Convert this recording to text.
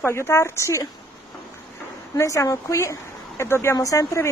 Può aiutarci. Noi siamo qui e dobbiamo sempre venire.